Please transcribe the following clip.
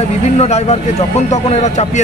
বিভিন্ন ড্রাইভারকে যখন তখন এরা চাপিয়ে।